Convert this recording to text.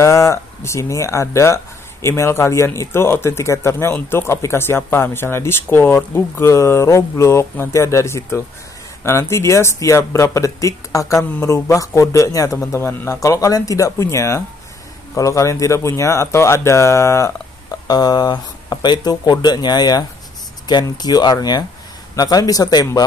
Di sini ada email kalian itu authenticatornya untuk aplikasi apa, misalnya Discord, Google, Roblox, nanti ada di situ. Nah, nanti dia setiap berapa detik akan merubah kodenya, teman-teman. Nah, kalau kalian tidak punya atau ada apa itu kodenya ya, scan QR-nya. Nah, kalian bisa tembak.